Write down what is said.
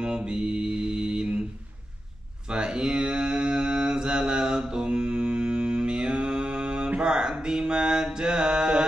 Mubin. Fa in zalaltum min ba'di ma.